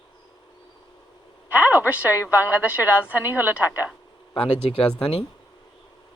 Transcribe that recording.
হ্যাঁ, অবশ্যই। বাংলাদেশের রাজধানী হলো ঢাকা। বাণিজ্যিক রাজধানী?